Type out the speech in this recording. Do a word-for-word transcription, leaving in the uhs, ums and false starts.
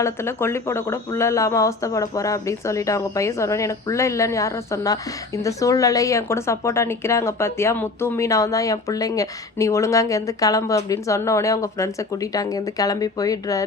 காலத்தில் கொல்லி போட கூட புள்ள இல்லாமல் அவஸ்தைப்பட போகிறேன் அப்படின்னு சொல்லிட்டு அவங்க பையன் சொன்னோன்னே, எனக்கு புள்ள இல்லைன்னு யாரை சொன்னா, இந்த சூழ்நிலை என் கூட சப்போர்ட்டாக நிற்கிறாங்க பார்த்தியா, முத்து மீனாவும் தான் என் பிள்ளைங்க, நீ ஒழுங்கா அங்கேருந்து கிளம்பு அப்படின்னு சொன்ன உடனே அவங்க ஃப்ரெண்ட்ஸை கூட்டிகிட்டு அங்கேருந்து கிளம்பி போயிடுறாரு.